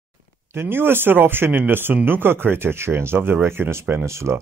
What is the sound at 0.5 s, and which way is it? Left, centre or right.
Speech, right.